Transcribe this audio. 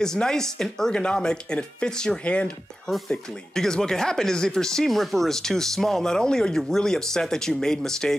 is nice and ergonomic and it fits your hand perfectly. Because what could happen is if your seam ripper is too small, not only are you really upset that you made mistakes